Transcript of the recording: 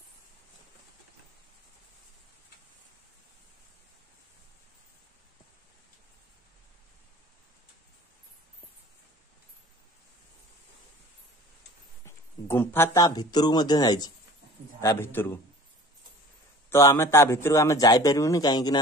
ଗୁମ୍ଫା ତା ଭିତରକୁ ମଧ୍ୟ ଯାଇଛି, ତା ଭିତରକୁ। ତ ଆମେ ତା ଭିତରକୁ ଆମେ ଯାଇପାରିବୁନି, କାହିଁକି ନା।